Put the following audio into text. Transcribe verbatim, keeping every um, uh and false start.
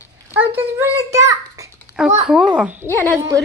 Oh, there's a duck. Oh, cool. Yeah, and it has glitter.